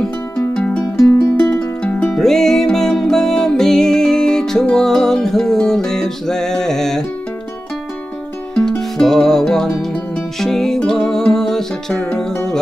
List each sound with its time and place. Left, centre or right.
0.6 s music: centre
2.1 s music: centre
8.5 s music: centre